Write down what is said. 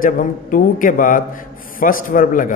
जब हम टू के बाद फर्स्ट वर्ब लगा।